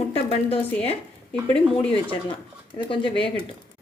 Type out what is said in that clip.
முட்டை பன் தோசையை இப்படி மூடி வச்சிடலாம். இது கொஞ்சம் வேகட்டும்.